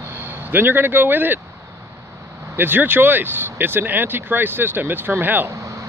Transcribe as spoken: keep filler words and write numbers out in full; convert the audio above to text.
then you're gonna go with it. It's your choice. It's an antichrist system. It's from hell.